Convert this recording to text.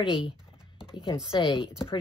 You can see it's pretty.